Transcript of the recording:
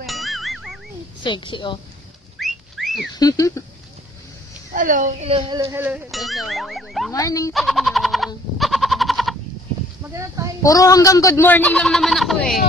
Sexy, oh. Hello, hello, hello, hello, hello. Hello, good morning sa inyo. Maganda tayo. Puro hanggang good morning lang naman ako eh.